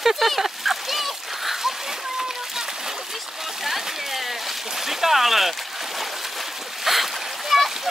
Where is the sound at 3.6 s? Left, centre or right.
Centre.